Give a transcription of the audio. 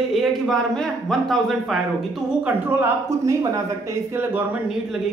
एक ही बार में 1000 फायर होगी, तो वो कंट्रोल आप खुद नहीं बना सकते, इसके लिए गवर्नमेंट नीड लगेगी।